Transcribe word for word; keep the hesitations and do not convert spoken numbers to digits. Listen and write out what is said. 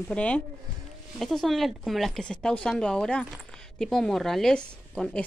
Compré. Estas son las, como las que se está usando ahora, tipo morrales con